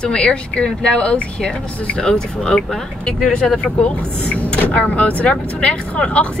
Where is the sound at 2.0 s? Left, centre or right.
Centre.